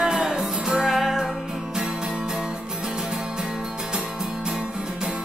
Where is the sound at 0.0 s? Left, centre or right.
Centre.